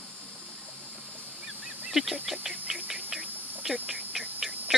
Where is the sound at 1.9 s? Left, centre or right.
Centre.